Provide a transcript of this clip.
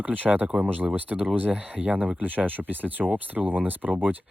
Виключаю такої можливості, друзі. Я не виключаю, що після цього обстрілу вони спробують.